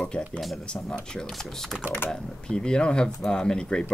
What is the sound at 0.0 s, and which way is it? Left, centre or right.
Speech, left.